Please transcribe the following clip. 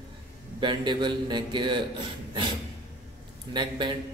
Bendable neck band.